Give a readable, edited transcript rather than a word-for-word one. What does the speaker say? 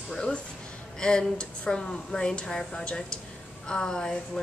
Growth, and from my entire project, I've learned.